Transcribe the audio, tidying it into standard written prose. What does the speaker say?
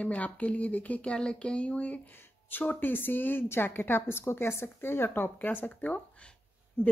मैं आपके लिए देखिए क्या लेके आई हूँ, ये छोटी सी जैकेट आप इसको कह सकते हो या टॉप कह सकते हो।